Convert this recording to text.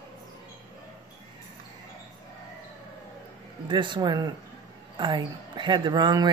This one, I had the wrong